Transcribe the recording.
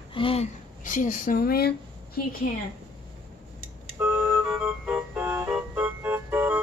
And then, you see the snowman? He can.